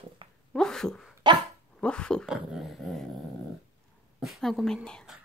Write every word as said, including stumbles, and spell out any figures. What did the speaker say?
ワッフ。ワッフ。あ、ごめんね。